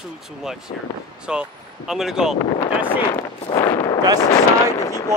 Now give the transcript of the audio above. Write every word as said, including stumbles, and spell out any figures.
Too, too much here. So I'm gonna go. That's it. That's the side that he wants.